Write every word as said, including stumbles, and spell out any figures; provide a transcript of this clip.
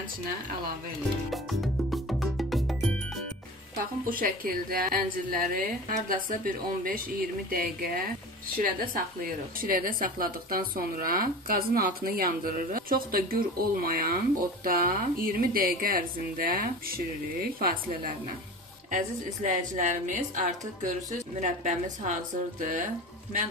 İçinə əlavə edirik. Baxın, bu şəkildə əncirləri hardasa bir on beş iyirmi dəqiqə şirədə saxlayırıq. Şirədə saxladıqdan sonra qazın altını yandırırıq. Çox da gür olmayan odda iyirmi dəqiqə ərzində bişiririk fasilələrlə. Əziz izləyicilərimiz, artıq görürsünüz, mürəbbəmiz hazırdır. Mən